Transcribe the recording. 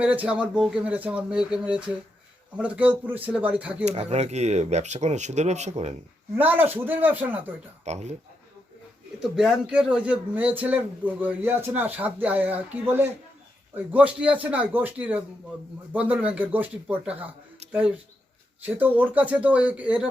মেরেছে, আমার বউকে মেরেছে, আমার মেয়েকে মেরেছে। আমরা তো কেউ পুরুষ ছেলে বাড়ি থাকিও না। আপনারা কি ব্যবসা করেন, সুদের ব্যবসা করেন? না না, সুদের ব্যবসা না তো এটা। তাহলে? এ তো ব্যাংকের ওই যে মেয়ে ছেলের ইয়ে আছে না, সাত কি বলে ওই গোষ্ঠী আছে না, ওই গোষ্ঠীর বন্ধন ব্যাংকের গোষ্ঠীর পর টাকা। তাই সে তো ওর কাছে তো এর।